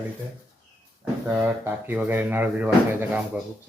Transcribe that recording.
इथे आता टाकी वगैरे नळ बीळ बसवायचं काम करू.